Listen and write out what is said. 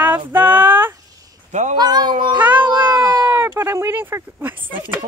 Have the power! But I'm waiting for Wesley.